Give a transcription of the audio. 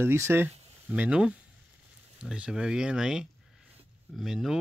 Dice menú, ahí se ve bien ahí, menú.